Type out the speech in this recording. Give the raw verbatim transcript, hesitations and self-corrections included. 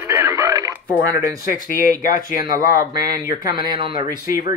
Standing by. four hundred sixty-eight got you in the log, man. You're coming in on the receiver.